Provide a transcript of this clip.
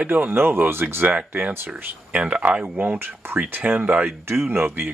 I don't know those exact answers, and I won't pretend I do know the